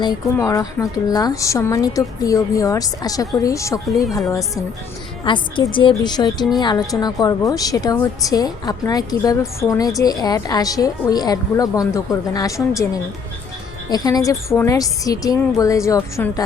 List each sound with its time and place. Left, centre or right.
0.0 s a woman's voice: centre
13.9 s a woman's voice: centre